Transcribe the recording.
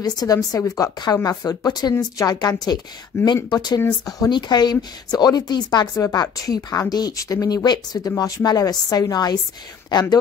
To them. So we've got caramel filled buttons, gigantic mint buttons, honeycomb. So all of these bags are about £2 each. The mini whips with the marshmallow are so nice. They were